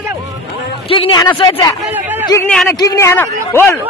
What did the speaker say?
Kick नि हाना सोचा, kick नि हाना, किक नि हाना। होल।